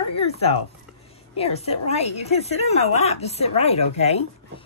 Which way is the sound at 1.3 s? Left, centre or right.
Centre.